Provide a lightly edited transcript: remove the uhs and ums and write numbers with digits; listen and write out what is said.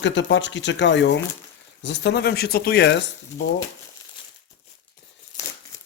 Te paczki czekają. Zastanawiam się, co tu jest, bo.